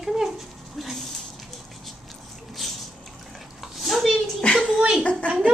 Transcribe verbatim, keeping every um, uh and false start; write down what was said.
Come here. Hold on. No baby teeth, good boy. I know.